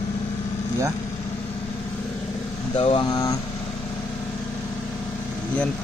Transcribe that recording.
Ia. Da·o anga ian.